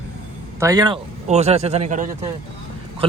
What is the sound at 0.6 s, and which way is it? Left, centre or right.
Speech, centre.